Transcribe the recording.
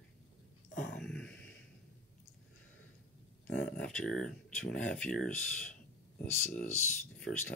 After 2.5 years, this is the first time.